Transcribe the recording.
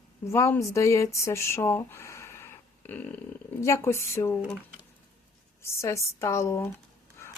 Вам здається, що якось все стало.